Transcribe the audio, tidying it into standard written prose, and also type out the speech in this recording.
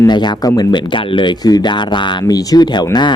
นะครับก็เหมือนกันเลยคือดารามีชื่อแถวหน้า